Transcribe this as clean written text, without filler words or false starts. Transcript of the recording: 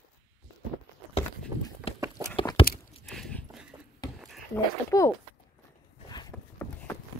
Næste bog.